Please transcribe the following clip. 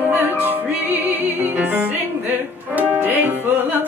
The trees sing their day full of.